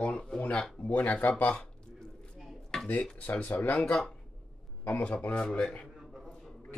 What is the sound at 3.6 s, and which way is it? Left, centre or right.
Speech, left.